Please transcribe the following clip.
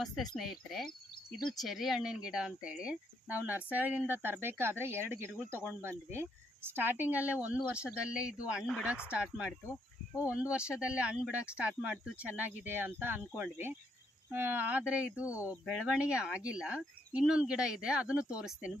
ನಮಸ್ತೆ ಸ್ನೇಹಿತರೆ, ಇದು ಚೆರ್ರಿ ಹಣ್ಣಿನ ಗಿಡ ಅಂತೇಳಿ ನಾವು ನರ್ಸರಿಯಿಂದ ತರಬೇಕಾದ್ರೆ ಎರಡು ಗಿಡಗಳು ತೊಗೊಂಡು ಬಂದ್ವಿ. ಸ್ಟಾರ್ಟಿಂಗಲ್ಲೇ ಒಂದು ವರ್ಷದಲ್ಲೇ ಇದು ಹಣ್ಣು ಬಿಡೋಕ್ಕೆ ಸ್ಟಾರ್ಟ್ ಮಾಡ್ತು. ಒಂದು ವರ್ಷದಲ್ಲೇ ಹಣ್ಣು ಬಿಡೋಕ್ಕೆ ಸ್ಟಾರ್ಟ್ ಮಾಡ್ತು, ಚೆನ್ನಾಗಿದೆ ಅಂತ ಅಂದ್ಕೊಂಡ್ವಿ. ಆದರೆ ಇದು ಬೆಳವಣಿಗೆ ಆಗಿಲ್ಲ. ಇನ್ನೊಂದು ಗಿಡ ಇದೆ, ಅದನ್ನು ತೋರಿಸ್ತೀನಿ.